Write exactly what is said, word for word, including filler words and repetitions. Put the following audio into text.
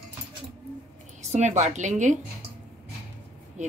हिस्सों में बांट लेंगे। ये।